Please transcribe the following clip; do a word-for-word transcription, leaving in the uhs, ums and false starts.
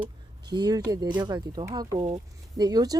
길게 내려가기도 하고. 근데 요즘